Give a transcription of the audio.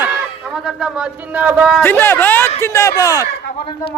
আমাদের জামাত জিন্দাবাদ। জিন্দাবাদ, জিন্দাবাদ। আমাদের।